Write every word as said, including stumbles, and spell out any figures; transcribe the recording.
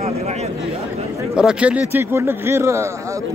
راه كاين اللي تيقول لك غير.